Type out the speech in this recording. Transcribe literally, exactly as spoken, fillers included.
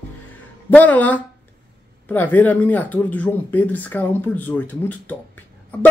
Bora lá para ver a miniatura do João Pedro escala um por dezoito, muito top.